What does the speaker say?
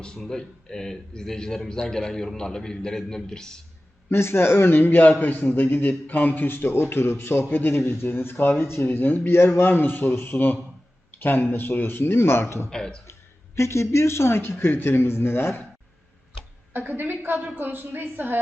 Konusunda izleyicilerimizden gelen yorumlarla bilgiler edinebiliriz. Mesela örneğin bir arkadaşınızla gidip kampüste oturup sohbet edebileceğiniz, kahve içebileceğiniz bir yer var mı sorusunu kendine soruyorsun, değil mi Bartu? Evet. Peki bir sonraki kriterimiz neler? Akademik kadro konusunda ise.